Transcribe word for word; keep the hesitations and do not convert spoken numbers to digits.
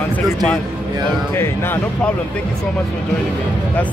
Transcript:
Once every month. Yeah. Okay, nah, no problem. Thank you so much for joining me. That's